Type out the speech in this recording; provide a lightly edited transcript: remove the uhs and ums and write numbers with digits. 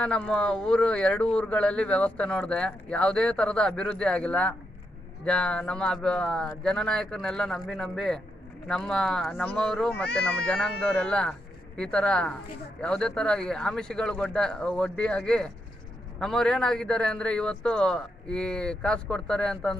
ನಮ್ಮ ಊರು ಎರಡು ಊರುಗಳಲ್ಲಿ ವ್ಯವಸ್ಥೆ ನೋಡಿದೆ, ಯಾವುದೇ ಥರದ ಅಭಿವೃದ್ಧಿ ಆಗಿಲ್ಲ. ನಮ್ಮ ಜನನಾಯಕರನ್ನೆಲ್ಲ ನಂಬಿ ನಂಬಿ ನಮ್ಮವರು ಮತ್ತು ನಮ್ಮ ಜನಾಂಗದವರೆಲ್ಲ ಈ ಥರ ಯಾವುದೇ ಥರ ಈ ಆಮಿಷಗಳು ಒಡ್ಡಿಯಾಗಿ ನಮ್ಮವ್ರು ಏನಾಗಿದ್ದಾರೆ ಅಂದರೆ ಇವತ್ತು ಈ ಕಾಸು ಕೊಡ್ತಾರೆ ಅಂತಂದು.